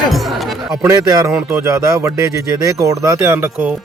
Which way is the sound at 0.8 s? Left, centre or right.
Right.